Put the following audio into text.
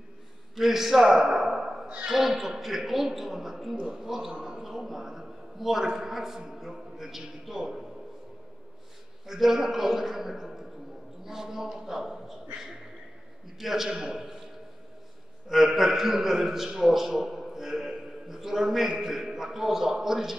Pensare che contro natura, contro la natura umana, muore prima il figlio del genitore. Ed è una cosa che mi ha colpito molto, non l'avevo notato questo personaggio, mi piace molto. Per chiudere il discorso, naturalmente la cosa originale.